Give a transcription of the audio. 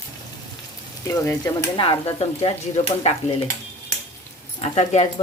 हे बघा, याच्यामध्ये ना अर्धा चमचा जिरं पण टाकलेलं आहे. आता गॅस.